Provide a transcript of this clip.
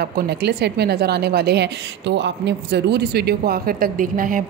आपको necklace set में नज़र आने वाले हैं। तो आपने ज़रूर इस वीडियो को आखिर तक देखना है।